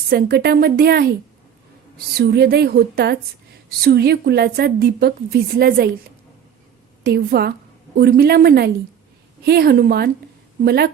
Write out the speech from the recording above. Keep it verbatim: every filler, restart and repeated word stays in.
संकटामध्ये आहे. सूर्योदय होताच सूर्यकुलाचा दीपक विझला जाईल. तेव्हा उर्मिला म्हणाली, हे हनुमान, मला.